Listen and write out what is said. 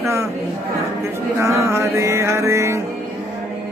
Krishna Hare Hare.